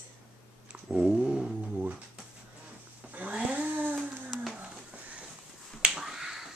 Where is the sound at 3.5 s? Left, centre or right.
Right.